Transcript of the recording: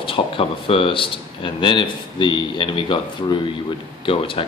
Top cover first, and then if the enemy got through, you would go attack.